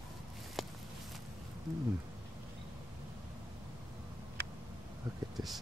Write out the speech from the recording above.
Look at this.